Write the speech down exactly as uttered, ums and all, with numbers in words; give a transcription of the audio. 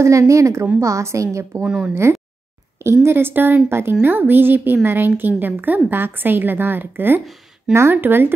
அதுலேருந்தே எனக்கு ரொம்ப ஆசை இங்கே போகணுன்னு. இந்த ரெஸ்டாரண்ட் பார்த்திங்கன்னா விஜிபி மெரைன் கிங்டம்க்கு பேக் சைடில் தான் இருக்குது. நான் டுவெல்த்து.